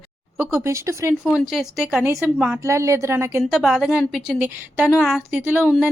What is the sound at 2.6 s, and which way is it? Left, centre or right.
Speech, right.